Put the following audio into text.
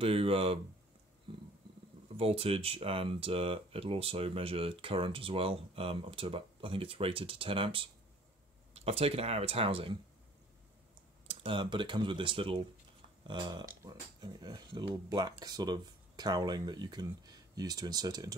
Do voltage, and it'll also measure current as well, up to about, I think it's rated to 10 amps. I've taken it out of its housing, but it comes with this little black sort of cowling that you can use to insert it into.